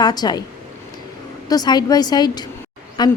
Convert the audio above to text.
চাই। তো side by side আমি।